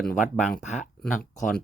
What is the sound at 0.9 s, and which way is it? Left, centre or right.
Speech, centre.